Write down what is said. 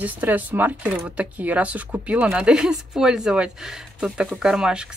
Дистресс-маркеры вот такие. Раз уж купила, надо их использовать. Тут такой кармашек.